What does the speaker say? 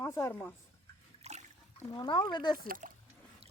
মাছ আর মাছ, নোনাও বেঁধেছে।